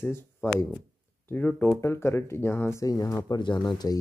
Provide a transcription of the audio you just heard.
Is 5 ohm. तो जो total current यहाँ से यहाँ पर जाना चाहिए।